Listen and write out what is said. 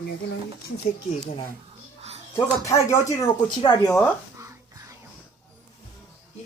그냥 미친 새끼 그냥. 저거 다 여지러 놓고 지랄이여.